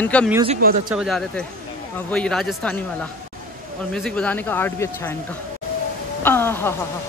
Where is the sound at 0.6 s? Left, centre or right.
Right.